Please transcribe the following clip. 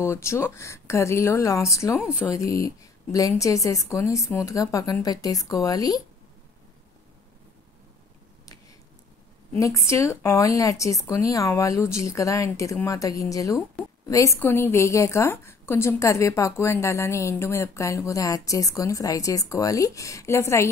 కర్రీలో లాస్ట్లో. సో ఇది బ్లెండ్ చేసేసుకొని స్మూత్గా పక్కన పెట్టేసుకోవాలి. నెక్స్ట్ ఆయిల్ని యాడ్ చేసుకొని ఆవాలు, జీలకర్ర అండ్ తిరుగుమాత గింజలు వేసుకొని వేగాక కొంచెం కరివేపాకు అండ్ అలానే ఎండుమిరపకాయలు కూడా యాడ్ చేసుకొని ఫ్రై చేసుకోవాలి. ఇలా ఫ్రై